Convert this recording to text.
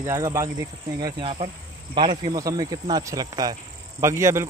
जाएगा। बाकी देख सकते हैं गैस यहाँ पर बारिश के मौसम में कितना अच्छा लगता है बगिया बिल्कुल।